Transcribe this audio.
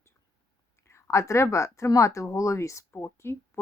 А треба тримати в голові спокій.